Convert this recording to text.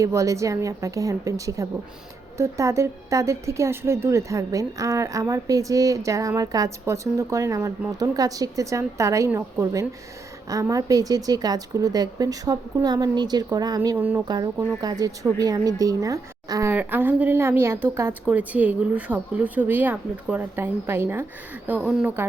বলে যে আমি আপনাকে হ্যান্ড পেন্ট শেখাবো। তো তাদের তাদের থেকে আসলে দূরে থাকবেন। আর আমার পেজে যারা আমার কাজ পছন্দ করেন, আমার মতন কাজ শিখতে চান, তারাই নক করবেন। আমার পেজে যে কাজগুলো দেখবেন সবগুলো আমার নিজের করা, আমি অন্য কারো কোনো কাজের ছবি আমি দিই না। আর আলহামদুলিল্লাহ আমি এত কাজ করেছি, এগুলো সবগুলো ছবি আপলোড করার টাইম পাই না। তো অন্য কারো।